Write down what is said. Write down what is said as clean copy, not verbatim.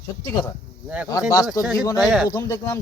সত্যি কথা, আর বাস্তব জীবনে প্রথম দেখলাম।